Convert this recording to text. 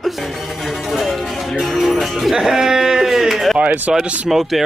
Hey! All right, so I just smoked